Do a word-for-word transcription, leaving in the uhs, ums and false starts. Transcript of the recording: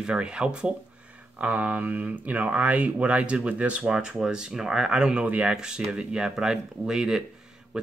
Very helpful. Um, you know, I what I did with this watch was, you know, I, I don't know the accuracy of it yet, but I laid it with